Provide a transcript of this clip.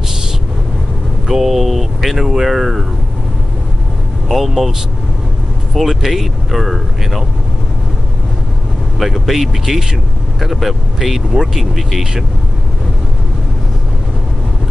Go anywhere almost fully paid, or, you know, like a paid vacation, kind of a paid working vacation.